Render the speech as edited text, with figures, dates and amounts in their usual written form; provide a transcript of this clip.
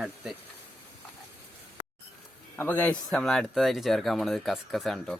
അടുത്ത് അപ്പോൾ ഗൈസ്, നമ്മൾ അടുത്തതായിട്ട് ചേർക്കാൻ പോണത് കസ്കസാണ് കേട്ടോ.